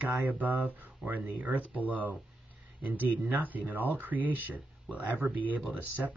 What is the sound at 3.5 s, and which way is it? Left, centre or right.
Speech, right.